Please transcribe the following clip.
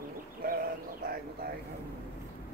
Ngón tay không.